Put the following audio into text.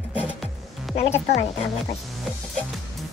Remember, just pull on it, don't push.